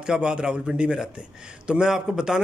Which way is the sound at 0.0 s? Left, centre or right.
Right.